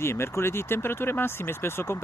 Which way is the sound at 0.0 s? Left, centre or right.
Left.